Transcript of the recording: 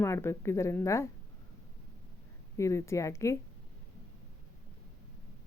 ಮಾಡಬೇಕು ಇದರಿಂದ ಈ ರೀತಿಯಾಗಿ.